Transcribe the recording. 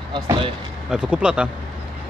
Asta e. Ai făcut plata?